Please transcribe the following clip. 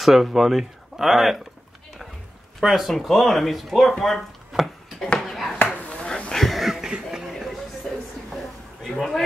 So funny. All right. Press some cologne. I mean some chloroform. And like Ashley Moore or anything, and it was just so stupid.